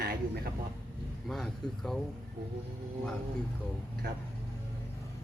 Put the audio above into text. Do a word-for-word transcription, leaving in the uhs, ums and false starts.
หาอยู่ไหมครับพ่อ มาคือเขา โอ้ มาคือเขา ครับ